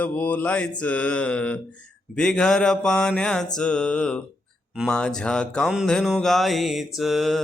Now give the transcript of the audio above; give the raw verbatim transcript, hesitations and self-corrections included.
बोलायचं, बिगर पाण्याचं माझ्या कामधेनू गाईचं.